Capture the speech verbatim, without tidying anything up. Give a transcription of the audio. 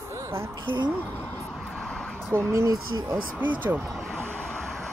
Barking Community Hospital.